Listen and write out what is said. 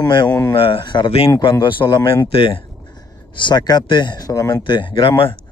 Un jardín cuando es solamente zacate, solamente grama.